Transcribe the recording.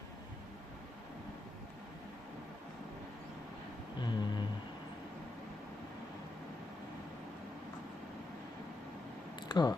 ก็